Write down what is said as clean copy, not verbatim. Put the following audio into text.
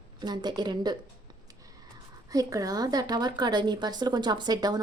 అంతే, ఈ రెండు. ఇక్కడ the tower card, me person కొంచెం అప్సైడ్ డౌన్.